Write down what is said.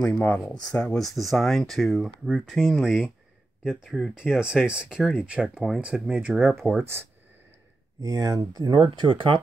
Models that was designed to routinely get through TSA security checkpoints at major airports. And in order to accomplish